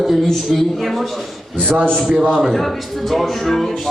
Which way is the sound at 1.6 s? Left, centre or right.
Right.